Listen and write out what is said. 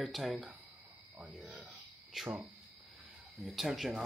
Air tank on your trunk, on your Temptron